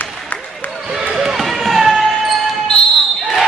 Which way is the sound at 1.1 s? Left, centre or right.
Centre.